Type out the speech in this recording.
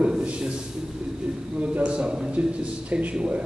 It's just, it really does something. It just takes you away.